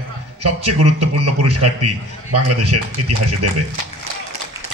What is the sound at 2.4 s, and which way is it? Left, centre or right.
Speech, right.